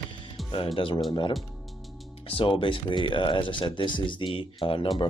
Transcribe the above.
It doesn't really matter. So basically, as I said, this is the number.